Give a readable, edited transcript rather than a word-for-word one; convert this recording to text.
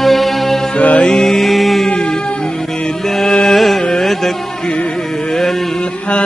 في عيد ميلادك يا.